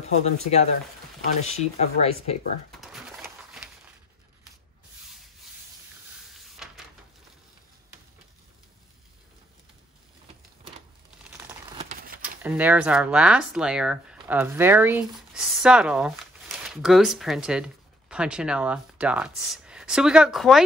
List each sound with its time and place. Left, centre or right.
0.0 s speech: left
2.8 s pigeon: centre
6.2 s a sound: centre
11.2 s crumpling: centre
11.8 s horse: right
12.2 s speech: centre